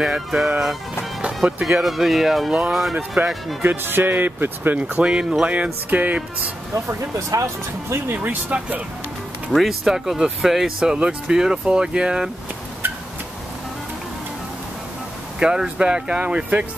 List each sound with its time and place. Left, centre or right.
0.0 s speech: centre
3.6 s speech: right
4.7 s speech: right
5.4 s music: right
6.7 s speech: right
7.9 s speech: right
9.5 s speech: centre
15.3 s speech: centre